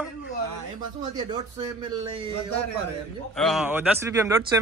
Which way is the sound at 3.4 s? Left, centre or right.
Centre.